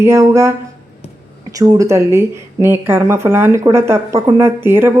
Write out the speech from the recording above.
అడిగావుగా, చూడు తల్లి, నీ కర్మఫలాన్ని కూడా తప్పకుండా తీరబో.